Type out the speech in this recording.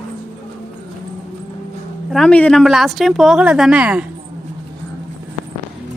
ராம், இது நம்ம last time போகலை தானே?